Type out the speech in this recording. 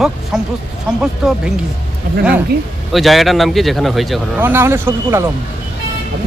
হোক, সমস্ত ভেঙ্গি। আপনার নাম কি? ওই জায়গাটার নাম কি যেখানে হয়েছে ঘটনা? আমার নাম হলো শফিকুল আলম।